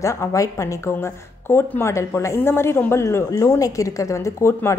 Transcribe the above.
Avoid பண்ணிக்கோங்க. Code model போடலாம். இந்த மாதிரி ரொம்ப லோ நெக் இருக்கிறது வந்து கோட் மாடல்.